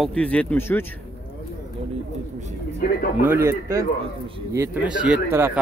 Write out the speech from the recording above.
673 07 77 raqam.